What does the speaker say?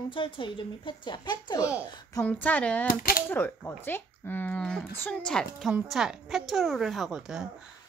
경찰차 이름이 패트야. Patrol. 네. 경찰은 patrol 뭐지? 순찰, 경찰, patrol을 하거든.